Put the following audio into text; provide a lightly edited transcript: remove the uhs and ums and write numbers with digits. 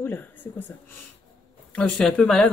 Oula, c'est quoi ça? Oh, je suis un peu malade.